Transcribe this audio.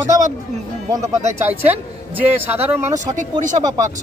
মমতা বন্দ্যোপাধ্যায় চাইছেন যে সাধারণ মানুষ সঠিক পরিষেবা পাক।